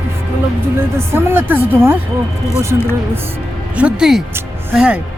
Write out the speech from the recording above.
কেমন লাগতেছে তোমার? ও খুব অশান্তি লাগতেছে। সত্যি? হ্যাঁ।